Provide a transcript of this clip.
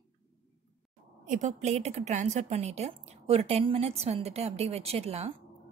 இப்போ பிளேட்டுக்கு ட்ரான்ஸ்ஃபர் பண்ணிவிட்டு ஒரு 10 மினிட்ஸ் வந்துட்டு அப்படியே வச்சிடலாம்.